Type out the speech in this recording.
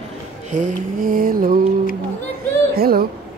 Hello. Hello.